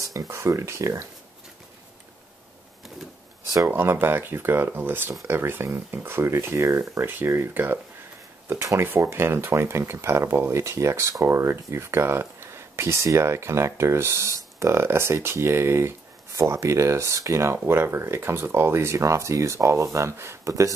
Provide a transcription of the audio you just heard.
Included here. So on the back you've got a list of everything included here. Right here you've got the 24-pin and 20-pin compatible ATX cord, you've got PCI connectors, the SATA floppy disk, you know, whatever. It comes with all these. You don't have to use all of them, but this